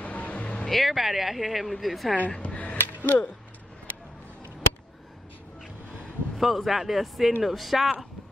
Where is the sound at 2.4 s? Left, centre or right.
Left.